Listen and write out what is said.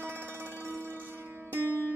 (no speech)